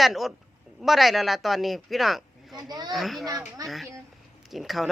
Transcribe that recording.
นอดบ่ได้แล้วล่ะตอนนี้พี่น้อง มาเด้อพี่น้องมากิน กินข้าว